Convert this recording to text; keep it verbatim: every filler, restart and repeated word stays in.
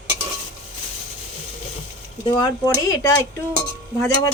দেওয়ার পরে এটা একটু ভাজা ভাজা।